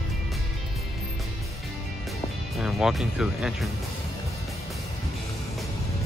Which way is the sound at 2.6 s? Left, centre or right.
Centre.